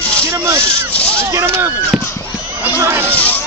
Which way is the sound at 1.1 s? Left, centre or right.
Right.